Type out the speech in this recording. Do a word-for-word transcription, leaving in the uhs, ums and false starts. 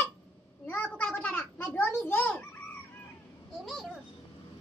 No కుక్కల కొట్లాట. My broom is where? ఏమేడు?